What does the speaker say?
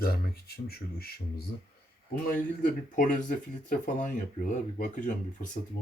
Gidermek için şöyle ışığımızı. Bununla ilgili de bir polarize filtre falan yapıyorlar. Bir bakacağım, bir fırsatım.